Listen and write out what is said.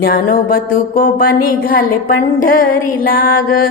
ज्ञानोबा तुकोबा निघाले पंढरीला ग.